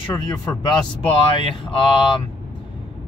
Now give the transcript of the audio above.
Review for Best Buy.